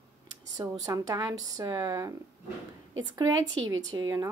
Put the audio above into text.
So sometimes it's creativity, you know.